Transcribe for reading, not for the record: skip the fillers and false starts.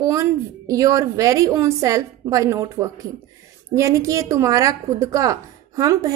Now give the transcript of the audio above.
your very own self by not working. यानी कि ये तुम्हारा खुद का हम्प।